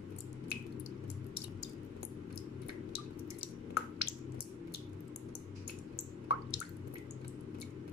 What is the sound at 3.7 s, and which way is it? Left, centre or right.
Squish, left.